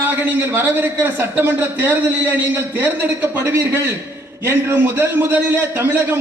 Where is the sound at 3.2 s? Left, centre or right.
Right.